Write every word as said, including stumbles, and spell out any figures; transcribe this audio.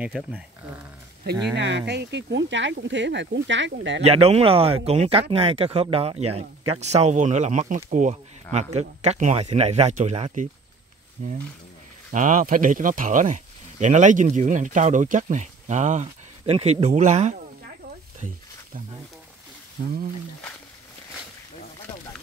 Ngay khớp này. À. Hình như là cái cái cuống trái cũng thế, phải cuống trái cũng để lại. Dạ đúng rồi, cũng cắt ngay cái khớp đó. Dạ, cắt sâu vô nữa là mất mất cua, mà cứ cắt ngoài thì lại ra chồi lá tiếp. Đó, phải để cho nó thở này, để nó lấy dinh dưỡng này, nó trao đổi chất này. Đó, đến khi đủ lá thì ta mới. Đó.